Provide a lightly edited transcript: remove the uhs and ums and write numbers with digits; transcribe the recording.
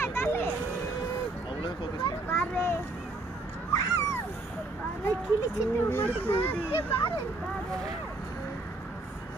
அவ்வளோ ஃபோக்கஸ். பாரு. கிளிச்சிட்டு. பாரு.